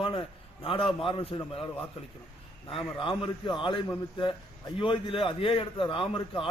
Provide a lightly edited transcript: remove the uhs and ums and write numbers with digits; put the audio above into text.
நாடாக மாறணும் சொல்லி நம்ம எல்லாரும் வாக்களிக்கணும். நாம் ராமருக்கு ஆலயம் அமைத்த அயோத்தியில அதே இடத்துல ராமருக்கு.